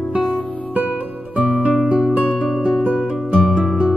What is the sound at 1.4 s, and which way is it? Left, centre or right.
Music, right.